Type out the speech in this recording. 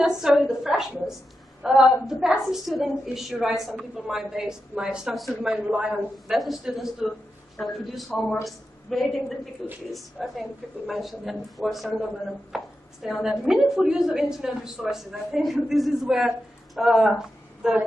Necessarily the freshmen. The passive student issue, right? Some people some students might rely on better students to produce homeworks. Grading difficulties, I think people mentioned that before, so I'm not going to stay on that. Meaningful use of internet resources. I think this is where the